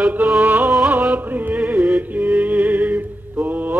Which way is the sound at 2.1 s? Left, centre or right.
Right.